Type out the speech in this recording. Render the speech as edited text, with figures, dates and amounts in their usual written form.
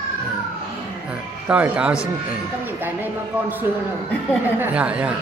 Tôi cảm xin. Trong những cái này mà còn xưa rồi. Dạ.